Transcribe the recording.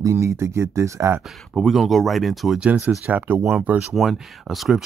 Need to get this app. But we're going to go right into it. Genesis chapter 1, verse 1, a scripture.